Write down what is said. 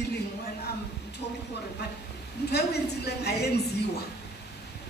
Feeling when I'm told gore, but ntho e o entsileng ga e enziwa.